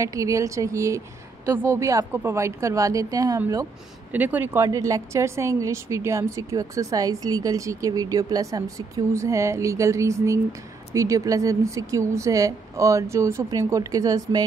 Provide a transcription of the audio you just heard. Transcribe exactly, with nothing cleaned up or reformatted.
Material चाहिए तो वो भी आपको प्रोवाइड करवा देते हैं हम लोग। तो देखो, रिकॉर्डेड लेक्चर्स हैं, English video, M C Q exercise, legal G K video plus M C Qs है, legal reasoning video plus M C Qs है और जो सुप्रीम कोर्ट के जजमेंट।